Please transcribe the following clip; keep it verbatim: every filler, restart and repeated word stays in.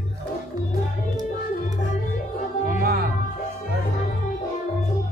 Mama.